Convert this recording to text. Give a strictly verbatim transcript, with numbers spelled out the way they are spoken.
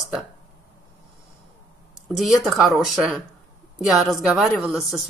Диета хорошая. Я разговаривала со